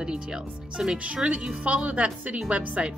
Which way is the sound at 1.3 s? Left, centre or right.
Right.